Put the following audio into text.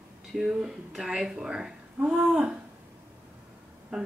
To die for. Ah. I'm